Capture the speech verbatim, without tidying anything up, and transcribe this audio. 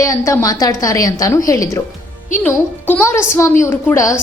ಅಂತ ಮಾತಾಡ್ತಾರೆ ಅಂತಾನು ಹೇಳಿದ್ರು. ಇನ್ನು ಕುಮಾರಸ್ವಾಮಿಯವರು ಕೂಡ.